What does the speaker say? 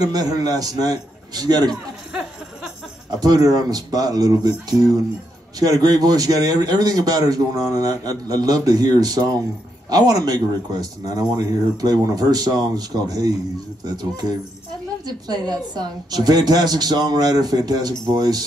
I met her last night. I put her on the spot a little bit too, and she got a great voice. She got everything about her is going on, and I'd love to hear her song. I want to make a request tonight. I want to hear her play one of her songs. It's called Haze, if that's okay. I'd love to play that song for She's a fantastic songwriter, fantastic voice.